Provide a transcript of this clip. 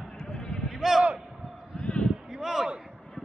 Y voy. Y voy.